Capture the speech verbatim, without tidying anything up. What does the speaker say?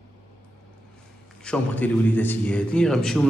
Chambre ديال الوليدات هي هادي. غنمشيو.